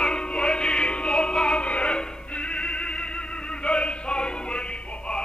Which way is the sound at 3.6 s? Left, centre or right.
Left.